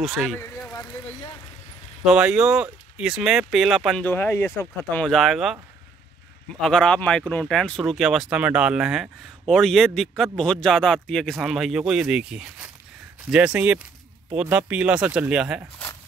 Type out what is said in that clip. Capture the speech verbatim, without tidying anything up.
से ही। तो भाइयों इसमें पीलापन जो है ये सब ख़त्म हो जाएगा अगर आप माइक्रोन्यूट्रिएंट शुरू की अवस्था में डाल रहे हैं। और ये दिक्कत बहुत ज़्यादा आती है किसान भाइयों को। ये देखिए जैसे ये पौधा पीला सा चल रहा है।